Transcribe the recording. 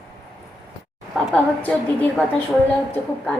পাপা হচ্ছে ওর দিদির কথা শুনলে হচ্ছে খুব।